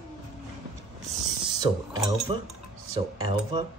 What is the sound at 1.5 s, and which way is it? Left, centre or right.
Speech, centre.